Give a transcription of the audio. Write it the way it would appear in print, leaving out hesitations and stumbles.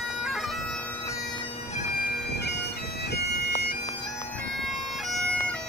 (no speech)